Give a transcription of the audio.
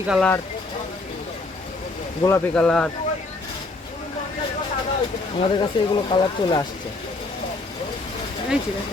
Colour, গোলাপি colour, আমাদের কাছে এগুলো কালার চলে আসছে। এই যে।